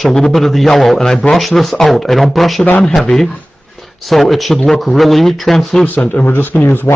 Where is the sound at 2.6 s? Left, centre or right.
Left.